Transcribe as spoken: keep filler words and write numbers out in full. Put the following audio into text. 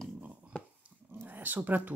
soprattutto.